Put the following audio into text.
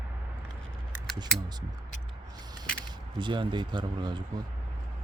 조심하겠습니다. 무제한 데이터라고 그래가지고.